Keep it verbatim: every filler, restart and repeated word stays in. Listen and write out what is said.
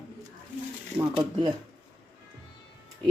మాకొద్దులే.